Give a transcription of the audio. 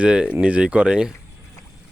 নিজেই করে।